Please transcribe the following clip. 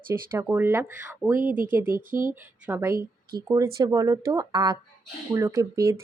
চেষ্টা করলাম। ওই দিকে দেখি সবাই কী করেছে বলো তো, আখগুলোকে বেঁধে।